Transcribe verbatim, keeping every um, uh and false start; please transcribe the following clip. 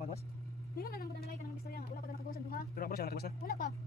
Magawas? Ngayon na lang ko na nalay ka ng istorya nga. Wala pa na nakagawas ang duha. Pero ako siya nakagawas na. Wala pa.